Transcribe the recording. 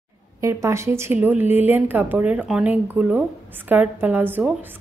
এর পাশে ছিল লিলেন কাপড়ের অনেকগুলো স্কার্ট প্লাজো।